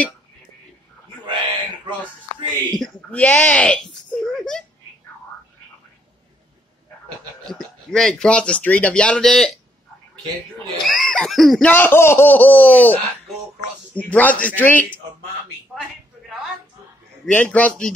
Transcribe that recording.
You ran across the street. Yes. You ran across the street of yesterday. Can't do that. No. Not go across the street. Across the street. Or mommy. You ran across the